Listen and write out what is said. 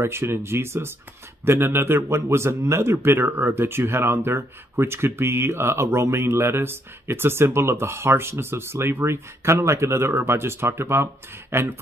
In Jesus. Then another one was another bitter herb that you had on there, which could be a romaine lettuce. It's a symbol of the harshness of slavery, kind of like another herb I just talked about. And